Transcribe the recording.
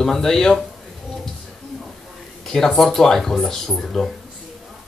Domanda io. Che rapporto hai con l'assurdo?